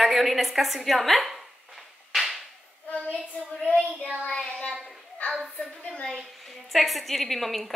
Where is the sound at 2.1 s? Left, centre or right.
Centre.